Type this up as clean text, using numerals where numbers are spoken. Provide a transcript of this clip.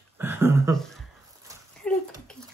Hello, Cookie.